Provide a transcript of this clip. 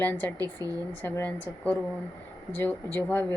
मुलांचा टिफिन सगळ्यांचं करून जेव्हा वेळ.